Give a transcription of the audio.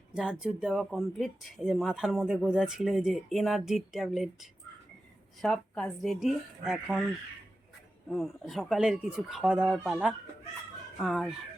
ঝাড়ঝুড় দেওয়া কমপ্লিট। এই যে মাথার মধ্যে গোজা ছিল, এই যে এনার্জির ট্যাবলেট, সব কাজ রেডি। এখন সকালের কিছু খাওয়া দাওয়ার পালা। আর।